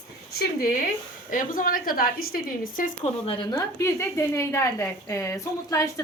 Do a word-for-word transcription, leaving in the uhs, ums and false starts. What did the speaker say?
Şimdi e, bu zamana kadar işlediğimiz ses konularını bir de deneylerle e, somutlaştıralım.